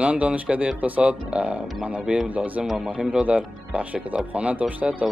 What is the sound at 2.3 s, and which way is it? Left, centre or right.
Speech, right.